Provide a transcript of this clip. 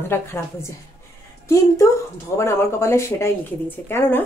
মাথাটা খারাপ হয়ে যায়। কিন্তু ভগবান আমার কপালে সেটাই লিখে দিয়েছে। কেননা